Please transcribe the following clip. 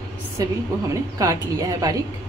सभी को हमने काट लिया है बारीक।